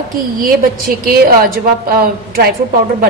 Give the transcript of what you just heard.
कि ये बच्चे के जब आप dry fruit powder.